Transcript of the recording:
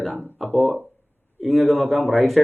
അപ്പോൾ നിങ്ങൾക്ക് നോക്കാം, റൈറ്റ്.